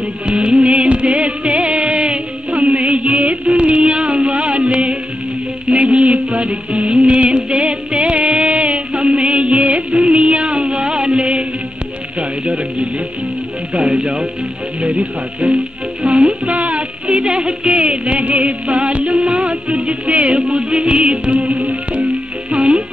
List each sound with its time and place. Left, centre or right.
0.3 s music: right
13.8 s speech: centre
14.8 s music: right
17.1 s music: right